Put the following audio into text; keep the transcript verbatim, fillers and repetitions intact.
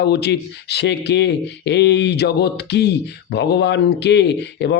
উচিত সে কে, এই জগৎ কি, ভগবান কে এবং।